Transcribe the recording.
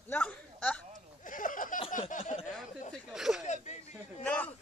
No. Now it's a tickle fight. No.